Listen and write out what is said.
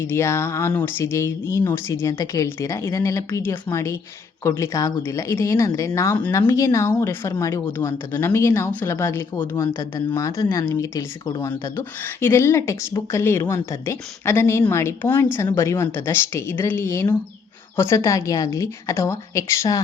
ಇದೆಯಾ, ಆ ನೋಟ್ಸ್ ಇದೆಯಾ, ಈ ನೋಟ್ಸ್ ಇದೆಯಾ ಅಂತ ಕೇಳ್ತೀರಾ. ಇದನ್ನೆಲ್ಲ PDF ಮಾಡಿ ಕೊಡಲಿಕ್ಕೆ ಆಗೋದಿಲ್ಲ. ಇದೇನೆಂದರೆ ನಮಗೆ ನಾವು ರೆಫರ್ ಮಾಡಿ ಓದುವಂಥದ್ದು, ನಮಗೆ ನಾವು ಸುಲಭ ಆಗಲಿಕ್ಕೆ ಓದುವಂಥದ್ದನ್ನು ಮಾತ್ರ ನಾನು ನಿಮಗೆ ತಿಳಿಸಿಕೊಡುವಂಥದ್ದು. ಇದೆಲ್ಲ ಟೆಕ್ಸ್ಟ್ ಬುಕ್ಕಲ್ಲೇ ಇರುವಂಥದ್ದೇ. ಅದನ್ನೇನು ಮಾಡಿ ಪಾಯಿಂಟ್ಸನ್ನು ಬರೆಯುವಂಥದ್ದು ಅಷ್ಟೇ. ಇದರಲ್ಲಿ ಏನು ಹೊಸತಾಗಿ ಆಗಲಿ ಅಥವಾ ಎಕ್ಸ್ಟ್ರಾ.